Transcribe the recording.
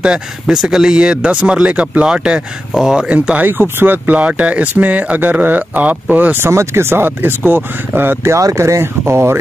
है। बेसिकली ये 10 मरले का प्लाट है और इंतहाई खूबसूरत प्लाट है। इसमें अगर आप समझ के साथ इसको तैयार करें और।